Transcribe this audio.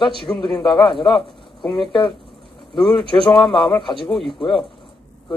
지금 드린다가 아니라 국민께 늘 죄송한 마음을 가지고 있고요.